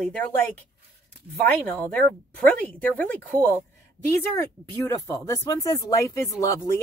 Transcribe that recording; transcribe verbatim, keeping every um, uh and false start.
They're like vinyl. They're pretty. They're really cool. These are beautiful. This one says life is lovely.